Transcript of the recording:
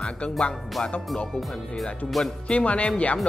Cân bằng và tốc độ khung hình thì là trung bình. Khi mà anh em giảm độ